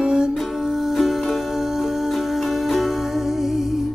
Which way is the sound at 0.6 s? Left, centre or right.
Centre.